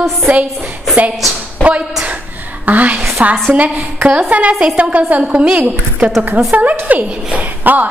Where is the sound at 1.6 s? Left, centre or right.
Right.